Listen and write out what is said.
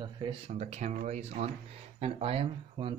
The face and the camera is on, and I am one.